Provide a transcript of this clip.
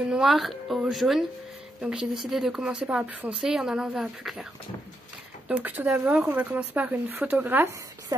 Noir au jaune. Donc j'ai décidé de commencer par la plus foncée en allant vers la plus claire. Donc tout d'abord, on va commencer par une photographe qui s'appelle.